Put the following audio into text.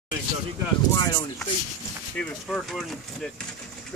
Because he got white on his feet. He was the first one that.